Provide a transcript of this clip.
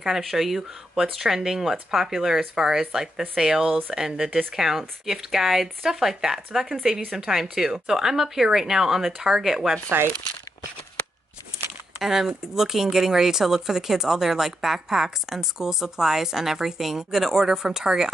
Kind of show you what's trending, what's popular as far as like the sales and the discounts, gift guides, stuff like that. So that can save you some time too. So I'm up here right now on the Target website, and I'm getting ready to look for the kids all their like backpacks and school supplies and everything. I'm gonna order from Target.